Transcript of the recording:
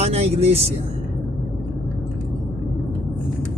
Iglesia.